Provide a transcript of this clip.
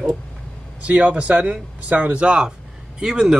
See, all of a sudden, the sound is off, even though